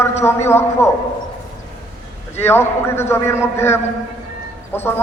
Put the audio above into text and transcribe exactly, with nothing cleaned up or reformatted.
জমি ওয়াকফ, যে ওয়াকফকৃত জমির মধ্যে মুসলমান।